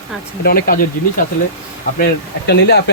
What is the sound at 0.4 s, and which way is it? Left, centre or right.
Speech, left.